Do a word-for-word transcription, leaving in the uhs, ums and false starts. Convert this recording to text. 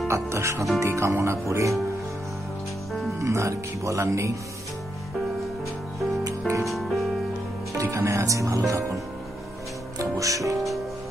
আত্মার শান্তি কামনা করে আর কি বলার নেই। যেখানে আছে ভালো থাকুন অবশ্যই।